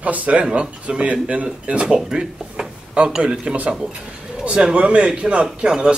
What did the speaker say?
Passar en, va? Som är ens hobby. Allt möjligt kan man sambo. Sen var jag med i Kanada.